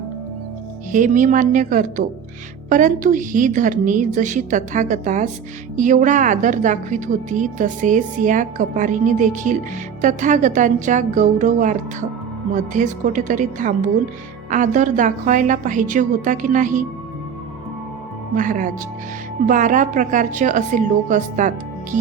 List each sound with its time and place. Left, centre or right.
0.9 s a woman's voice: centre
18.3 s a woman's voice: centre